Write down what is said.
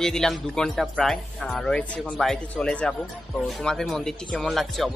দিয়ে দিলাম 2 ঘন্টা প্রায় রয়েছে, এখন বাড়িতে চলে যাব। তো তোমাদের মন্দিরটি কেমন লাগছে?